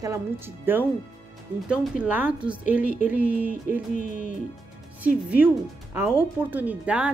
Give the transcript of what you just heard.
Aquela multidão. Então Pilatos, ele se viu a oportunidade.